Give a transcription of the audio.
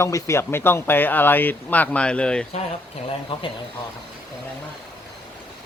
ต้องไปเสียบไม่ต้องไปอะไรมากมายเลย ใช่ครับแข็งแรงเขาแข็งแรงพอครับแข็งแรงมาก